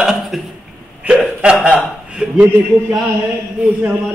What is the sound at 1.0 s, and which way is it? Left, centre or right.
A man's voice, right.